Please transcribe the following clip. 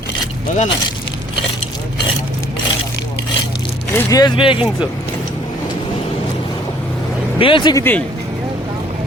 बघा ना. ही GSB 1 inch. DLC किती?